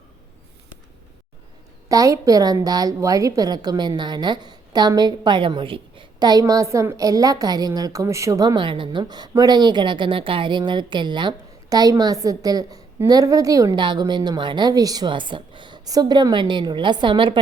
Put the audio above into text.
തൈ പിറന്താൽ വഴി പിറക്കുമെന്നാണ് തമിഴ് പഴമൊഴി. തൈമാസം എല്ലാ കാര്യങ്ങൾക്കും ശുഭമാണെന്നും മുടങ്ങിക്കിടക്കുന്ന കാര്യങ്ങൾക്കെല്ലാം തൈമാസത്തിൽ നിർവൃതിയുണ്ടാകുമെന്നുമാണ് വിശ്വാസം. സുബ്രഹ്മണ്യനുള്ള സമർപ്പണ.